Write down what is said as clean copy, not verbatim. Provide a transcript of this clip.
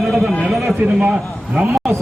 ಕನ್ನಡದ ನೆಲದ ಸಿನಿಮಾ ನಮ್ಮ.